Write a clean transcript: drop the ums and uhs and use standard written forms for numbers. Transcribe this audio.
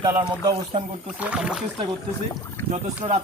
তালার মধ্যে অবস্থান করতেছে। আমরা চেষ্টা করতেছি যথেষ্ট রাত।